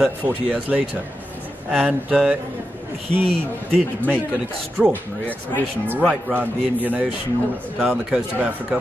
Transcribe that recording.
40 years later. And he did make an extraordinary expedition right round the Indian Ocean, down the coast of Africa.